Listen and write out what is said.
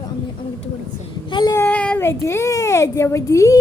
আমাকে একটু করো। হ্যালো।